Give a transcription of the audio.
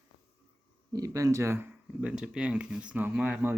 I będzie pięknie, więc no,